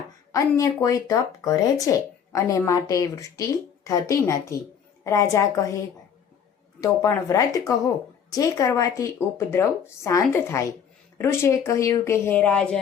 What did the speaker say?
અન્ય કોઈ તપ કરે છે અને માટે વૃષ્ટિ થતી નથી. રાજા કહે, તો પણ વ્રત કહો જે કરવાથી ઉપદ્રવ શાંત થાય. ઋષિએ કહ્યું કે હે રાજન.